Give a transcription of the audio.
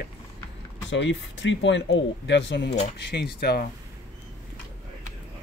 So if 3.0 doesn't work, change the.